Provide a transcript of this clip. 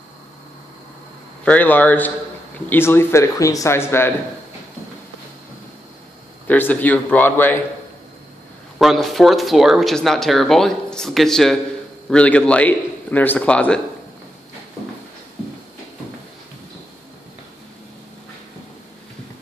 Very large, can easily fit a queen size bed. There's the view of Broadway. We're on the fourth floor, which is not terrible. It gets you really good light, and there's the closet.